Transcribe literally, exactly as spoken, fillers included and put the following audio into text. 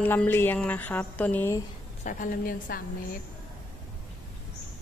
ลำเลียงนะครับ ตัวนี้สายพันธุ์ลำเลียงสามเมตร